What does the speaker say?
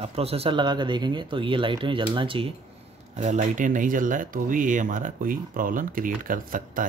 अब प्रोसेसर लगा के देखेंगे तो ये लाइटें जलना चाहिए। अगर लाइटें नहीं जल रहा है तो भी ये हमारा कोई प्रॉब्लम क्रिएट कर सकता है।